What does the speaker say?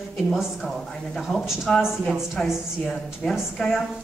In Moskau, eine der Hauptstraße, jetzt heißt sie Tverskaya.